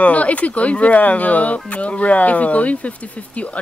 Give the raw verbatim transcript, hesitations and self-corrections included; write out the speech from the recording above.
No, if you're going fifty, no, no. If you're going fifty fifty on.